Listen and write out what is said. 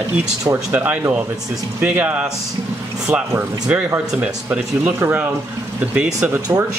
Each torch that I know of, it's this big ass flatworm. It's very hard to miss, but if you look around the base of a torch,